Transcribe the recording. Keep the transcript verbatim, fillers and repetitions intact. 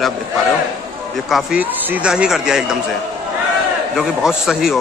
आप देख पा रहे हो ये काफ़ी सीधा ही कर दिया एकदम से, जो कि बहुत सही हो।